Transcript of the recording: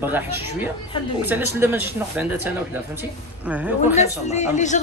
باغا شي شوية، وقلت علاش لا ما نجيش ناخذ عندها حتى أنا وحده، فهمتي؟ والناس اللي.